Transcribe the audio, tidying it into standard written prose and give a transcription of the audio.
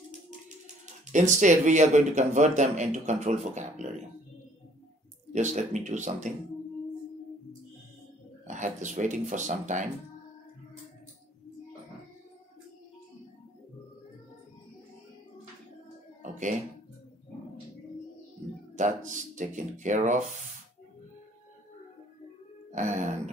Instead, we are going to convert them into control vocabulary. Just let me do something. I had this waiting for some time. Okay, that's taken care of. And